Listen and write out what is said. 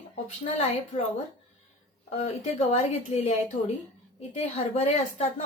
Optional आहे flower. इथे गवार घेतलेली आहे थोडी. इथे हरभरे असतात ना.